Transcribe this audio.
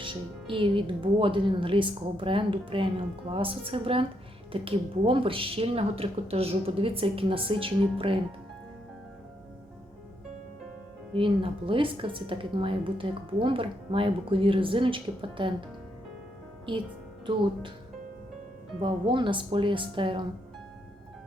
І від Боден, англійського бренду преміум класу цей бренд, такий бомбер щільного трикотажу. Подивіться, який насичений принт. Він на блискавці, так як має бути як бомбер, має бокові резиночки, патент. І тут бавовна з поліестером.